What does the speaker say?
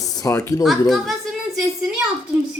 Sakin ol At biraz. kafasının sesini yaptım.